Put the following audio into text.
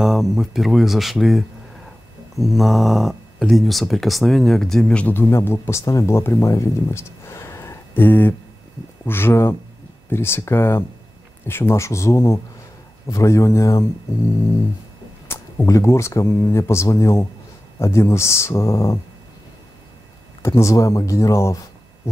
Мы впервые зашли на линию соприкосновения, где между двумя блокпостами была прямая видимость. И уже пересекая еще нашу зону в районе Углегорска, мне позвонил один из так называемых генералов.